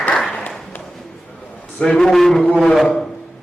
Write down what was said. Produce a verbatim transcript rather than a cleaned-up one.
Зайвовий Микола.